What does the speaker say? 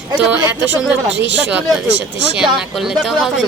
তো এত সুন্দর দৃশ্য আপনাদের সাথে শেয়ার না করলে তো হবে।